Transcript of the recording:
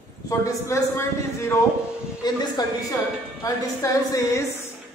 So displacement is 0 in this condition and distance is